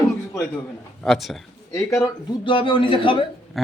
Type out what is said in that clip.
কোনো কিছু করাইতে হবে না। আচ্ছা। এই কারণ দুধ দোয়াবে, ও নিজে খাবে।